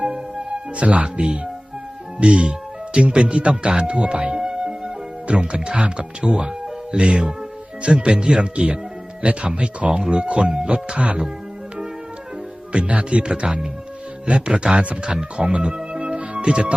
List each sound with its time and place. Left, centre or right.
0.0 s music: right
0.8 s speech: right
4.4 s music: right
5.3 s speech: right
8.1 s speech: right
12.7 s speech: right
15.5 s music: right